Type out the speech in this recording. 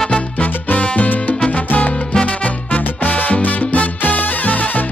(no speech)